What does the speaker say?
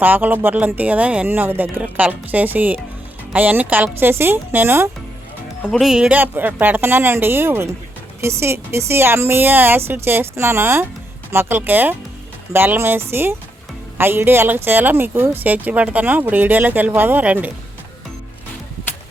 తోకలు బుర్రలు అంతే కదా, అవన్నీ ఒక దగ్గర కలెక్ట్ చేసి అవన్నీ కలెక్ట్ చేసి నేను ఇప్పుడు ఈడే పెడుతున్నానండి. పిసి పిసి అమ్మి యాసిడ్ చేస్తున్నాను మొక్కలకి బెల్లం వేసి. ఆ ఈడియో ఎలా చేయాలో మీకు చేర్చి పెడతాను. ఇప్పుడు వీడియోలోకి వెళ్ళిపోదాం రండి.